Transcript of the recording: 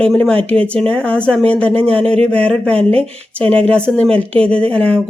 ഫ്ലെയിമിൽ മാറ്റി വെച്ചിട്ട് ആ സമയം തന്നെ ഞാനൊരു വേറൊരു പാനിൽ ചൈന ഗ്രാസ് ഒന്ന് മെൽറ്റ് ചെയ്തത് അല്ല.